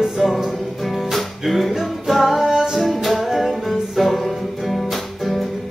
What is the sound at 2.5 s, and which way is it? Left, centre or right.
Music, centre.